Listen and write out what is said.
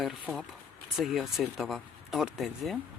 Фаб – це гіацинтова гортензія.